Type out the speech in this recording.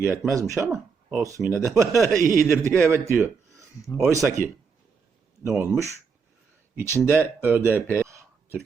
Etmezmiş ama olsun yine de iyidir diyor, evet diyor. Oysa ki ne olmuş? İçinde ÖDP, Türk.